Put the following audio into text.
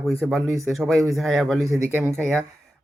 হইছে, ভালো হইছে, সবাই হইছে খাইয়া ভালো হইছে। এদিকে আমি খাইয়া।